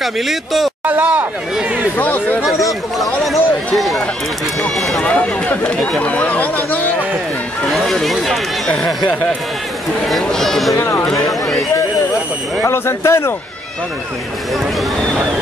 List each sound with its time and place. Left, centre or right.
0.0 s speech: centre
0.8 s speech: right
2.0 s speech: left
3.0 s speech: centre
5.0 s speech: centre
7.6 s speech: centre
10.2 s speech: centre
10.8 s speech: left
11.2 s speech: centre
12.6 s speech: left